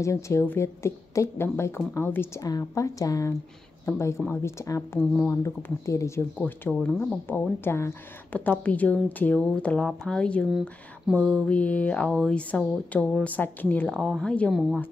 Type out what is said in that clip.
យើងជ្រាវវាតិចតិចដើម្បីកុំឲ្យវាឆ្អាបចា ដើម្បីកុំឲ្យវាឆ្អាបពងមាន់ឬក៏ពងទាដែលយើងគោះចូលហ្នឹងបងប្អូនចា។ បន្ទាប់ពីយើងជ្រាវត្រឡប់ហើយ យើងមើលវាឲ្យសូចូលសាច់គ្នាល្អហើយ យើងមកងាស់។